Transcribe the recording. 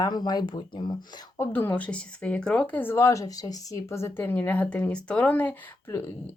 В майбутньому. Обдумавши всі свої кроки, зваживши всі позитивні і негативні сторони.